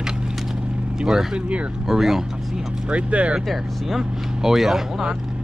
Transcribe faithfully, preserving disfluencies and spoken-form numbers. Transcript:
Where? He went up in here. Where are we going? I see him. Right there. Right there. See him? Oh yeah. Oh, hold on.